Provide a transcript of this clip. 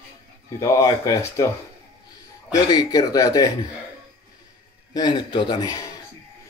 Siitä on aikaa ja sitten on joitakin kertoja tehnyt.